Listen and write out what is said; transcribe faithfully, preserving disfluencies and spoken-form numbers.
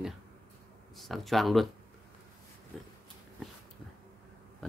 Sáng choang luôn.